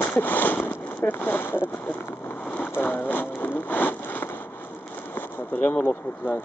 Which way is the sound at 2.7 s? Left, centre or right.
Left.